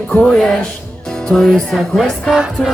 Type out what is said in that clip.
Dziękujesz, to jest jak łezka, która